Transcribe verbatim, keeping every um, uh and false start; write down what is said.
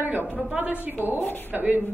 옆으로 뻗으시고, 자, 왼.